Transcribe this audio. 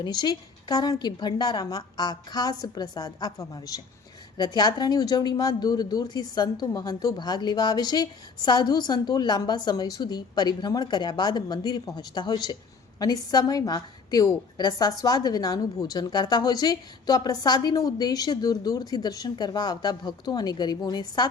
બને છે, કારણ કે ભંડારામાં આ ખાસ પ્રસાદ આપવામાં આવે છે. રથયાત્રાની ઉજવણીમાં દૂર દૂરથી સંતો મહંતો ભાગ લેવા આવે છે. સાધુ સંતો લાંબા સમય સુધી પરિભ્રમણ કર્યા બાદ મંદિરે પહોંચતા હોય છે અને સમયમાં તેઓ રસાસ્વાદ વિનાનું ભોજન કરતા હોય છે. તો આ પ્રસાદીનો ઉદ્દેશ્ય દૂર દૂરથી દર્શન કરવા આવતા ભક્તો અને ગરીબોને.